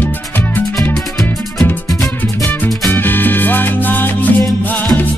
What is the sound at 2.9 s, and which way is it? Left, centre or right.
Salsa music, left.